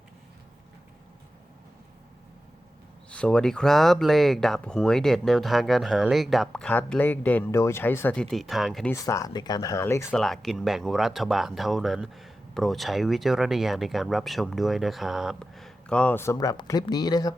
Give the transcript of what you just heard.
สวัสดีครับ เลขดับหวยเด็ดแนวทางการหาเลขดับคัดเลขเด่น โดยใช้สถิติทางคณิตศาสตร์ในการหาเลขสลากกินแบ่งรัฐบาลเท่านั้น โปรดใช้วิจารณญาณในการรับชมด้วยนะครับ ก็สำหรับคลิปนี้นะครับ